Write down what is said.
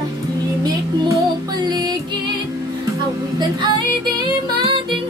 Tahimik mo paligid, awitan ay di.